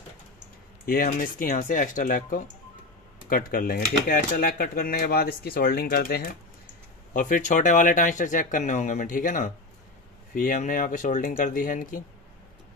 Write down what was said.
ये हम इसकी यहाँ से एक्स्ट्रा लेग को कट कर लेंगे, ठीक है। Extra leg cut करने के बाद इसकी सोल्डिंग करते हैं और फिर छोटे वाले ट्रांजिस्टर चेक करने होंगे हमें, ठीक है ना। फिर ये हमने यहाँ पे सोल्डिंग कर दी है इनकी।